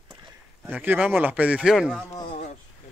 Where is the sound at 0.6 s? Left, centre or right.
Right.